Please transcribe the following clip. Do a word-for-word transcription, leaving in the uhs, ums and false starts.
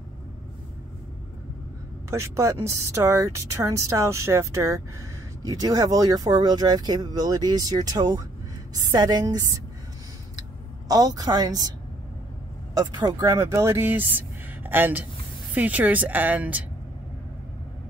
Push button start, turnstile shifter. You do have all your four-wheel drive capabilities, your tow settings, all kinds of programmabilities and features and